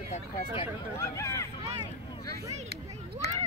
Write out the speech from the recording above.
That crust out of your eye.